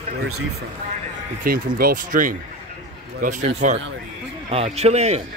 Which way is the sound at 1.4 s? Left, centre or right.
Right.